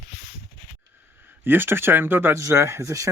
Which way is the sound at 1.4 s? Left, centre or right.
Right.